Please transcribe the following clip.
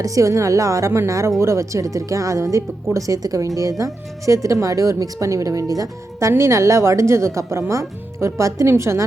அரிசி வந்து நல்லா அரை மணி நேரம் ஊற வச்சு எடுத்திருக்கேன். அதை வந்து இப்போ கூட சேர்த்துக்க வேண்டியது தான். சேர்த்துட்டு மறுபடியும் ஒரு மிக்ஸ் பண்ணி விட வேண்டியது தான். தண்ணி நல்லா வடிஞ்சதுக்கப்புறமா ஒரு 10 நிமிஷம் தான்.